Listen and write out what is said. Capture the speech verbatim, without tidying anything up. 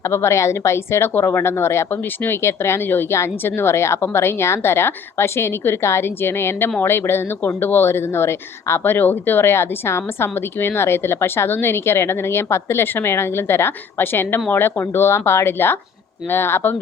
അപ്പം പറയും അതിന് പൈസയുടെ കുറവുണ്ടെന്ന് പറയും. അപ്പം വിഷ്ണു ചോദിക്കും എത്രയാണെന്ന് ചോദിക്കും. അഞ്ചെന്ന് പറയും. അപ്പം പറയും ഞാൻ തരാം, പക്ഷേ എനിക്കൊരു കാര്യം ചെയ്യണം, എന്റെ മോളെ ഇവിടെ നിന്ന് കൊണ്ടുപോകരുതെന്ന് പറയും. അപ്പോൾ രോഹിത് പറയും അത് ശ്യാമ സമ്മതിക്കുമെന്ന് അറിയത്തില്ല, പക്ഷെ അതൊന്നും എനിക്കറിയണ്ട, നിനക്ക് ഞാൻ പത്ത് ലക്ഷം വേണമെങ്കിലും തരാം, പക്ഷേ എന്റെ മോളെ കൊണ്ടുപോകാൻ പാടില്ല. അപ്പം.